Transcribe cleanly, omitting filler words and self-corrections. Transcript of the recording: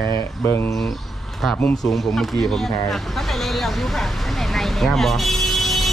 เบิ่งภาพมุมสูงผมเมื่อกี้ผมถ่าย ตั้งแต่เลยเรียวอยู่ค่ะ ตั้งแต่ใน งามบ่